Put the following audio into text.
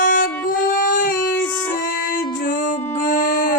लागू इस जुग।